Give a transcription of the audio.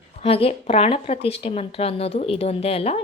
ಹಾಗೆ ಪ್ರಾಣ ಪ್ರತಿಷ್ಠೆ ಮಂತ್ರ ಅನ್ನೋದು ಇದೊಂದೇ ಅಲ್ಲ.